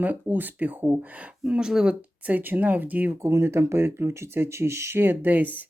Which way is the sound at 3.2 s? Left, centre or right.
Right.